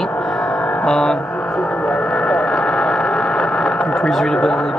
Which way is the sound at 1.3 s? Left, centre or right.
Left.